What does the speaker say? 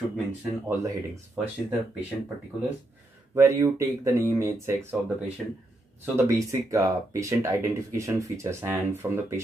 Should mention all the headings. First is the patient particulars, where you take the name, age, sex of the patient. So the basic patient identification features, and from the patient.